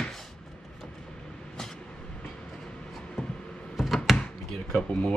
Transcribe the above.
Let me get a couple more.